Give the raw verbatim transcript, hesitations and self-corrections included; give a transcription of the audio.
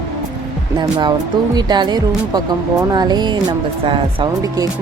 நம்ம அவன் தூங்கிட்டாலே ரூம் பக்கம் போனாலே நம்ம ச சவுண்டு கேட்கும்.